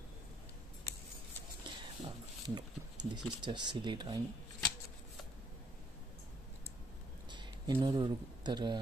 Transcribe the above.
No, this is just silly drawing. இன்னொரு ஒருத்தர்.